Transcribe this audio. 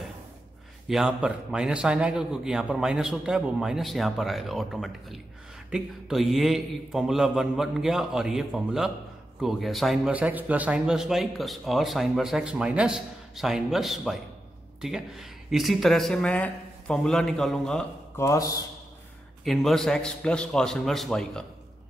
यहाँ पर minus sign आएगा क्योंकि यहाँ पर माइनस होता है, वो माइनस यहाँ पर आएगा ऑटोमेटिकली, ठीक। तो ये फॉर्मूला 1 बन गया और ये फॉर्मूला 2 हो गया, sine inverse x plus sine inverse y और sine inverse x minus sine inverse y, ठीक है। इसी तरह से मैं फॉर्मूला निकालूंगा cos inverse x plus cos inverse y का।